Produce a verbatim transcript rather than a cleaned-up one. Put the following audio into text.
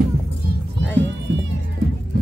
Ahí.